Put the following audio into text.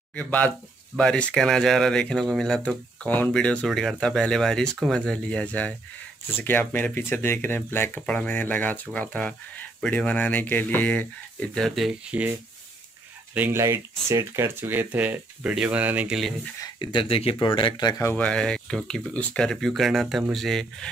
के बाद बारिश का नज़ारा देखने को मिला तो कौन वीडियो शूट करता, पहले बारिश को मज़ा लिया जाए। जैसे कि आप मेरे पीछे देख रहे हैं, ब्लैक कपड़ा मैंने लगा चुका था वीडियो बनाने के लिए। इधर देखिए ring light set कर चुके थे वीडियो बनाने के लिए। इधर देखिए प्रोडक्ट रखा हुआ है क्योंकि उसका रिव्यू करना था मुझे।